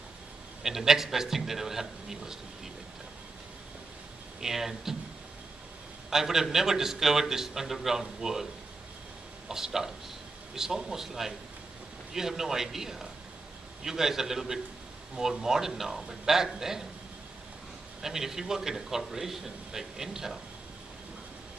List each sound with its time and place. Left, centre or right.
0.7 s a man's voice: centre
4.4 s a man's voice: centre
6.0 s a man's voice: centre
9.5 s a man's voice: centre
18.0 s a man's voice: centre